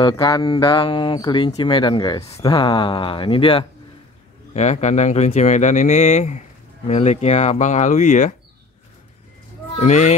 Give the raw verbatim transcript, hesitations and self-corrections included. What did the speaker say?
Kandang kelinci Medan guys. Nah, ini dia ya, kandang kelinci Medan ini miliknya Abang Alwi ya. Ini.